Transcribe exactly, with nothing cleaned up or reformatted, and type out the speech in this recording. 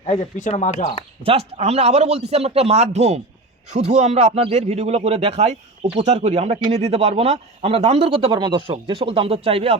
এই যে পিছনে মাজা। জাস্ট আমরা আবারও বলতেছি, আমরা একটা মাধ্যম, শুধু আমরা আপনাদের ভিডিওগুলো করে দেখাই ও প্রচার করি। আমরা কিনে দিতে পারবো না, আমরা দাম দর করতে পারবো না। দর্শক যে সকল দাম দর চাইবে।